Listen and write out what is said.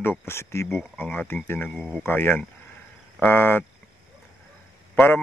Positibo ang ating pinaghuhukayan. At para